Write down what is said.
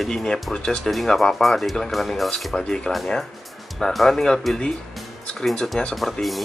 Jadi ini purchase, jadi nggak apa-apa ada iklan, kalian tinggal skip aja iklannya. Nah, kalian tinggal pilih screenshotnya seperti ini.